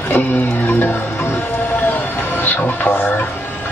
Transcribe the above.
And so far,